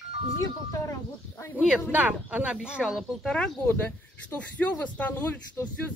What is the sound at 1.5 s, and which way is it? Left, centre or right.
Speech, centre.